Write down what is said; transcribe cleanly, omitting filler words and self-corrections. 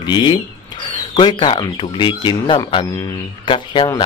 လီ။ ၵူၺ်းၵႃႈ ဢမ်ႇထုၵ်ႇလီၵိၼ်ၼမ်ႉဢၼ်ၵတ်းႁႅင်းၼႃႇ